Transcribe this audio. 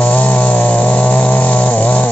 (no speech)